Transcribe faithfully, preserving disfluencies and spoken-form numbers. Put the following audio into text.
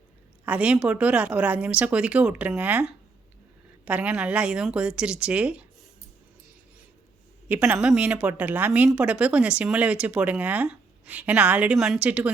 அதையும் போட்டு ஒரு ஒரு அஞ்சு நிமிஷம் கொதிக்க விட்ருங்க. பாருங்கள், நல்லா இதுவும் கொதிச்சிருச்சு. இப்போ நம்ம மீனை போட்டுடலாம். மீன் போடப்போ கொஞ்சம் சிம்மில் வச்சு போடுங்க. ஏன்னா ஆல்ரெடி மண் சட்டி கொஞ்சம்.